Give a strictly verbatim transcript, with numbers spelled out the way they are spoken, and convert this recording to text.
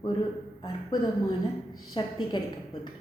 ஒரு அற்புதமான சக்தி கிடைக்க போகுது.